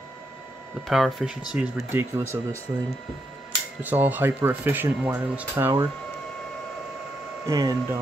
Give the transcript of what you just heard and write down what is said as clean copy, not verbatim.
The power efficiency is ridiculous of this thing. It's all hyper efficient wireless power. And